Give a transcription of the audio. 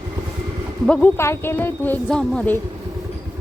बघू काय केलंय तू एक्झाममध्ये.